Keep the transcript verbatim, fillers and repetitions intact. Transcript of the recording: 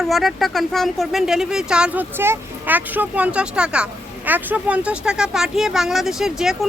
অর্ডারটা কনফার্ম করবেন। Delivery charge হচ্ছে একশো পঞ্চাশ টাকা। একশো পঞ্চাশ টাকা পাঠিয়ে বাংলাদেশের যে কোনো।